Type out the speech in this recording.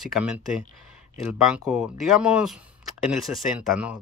Básicamente el banco, digamos, en el 60, ¿no?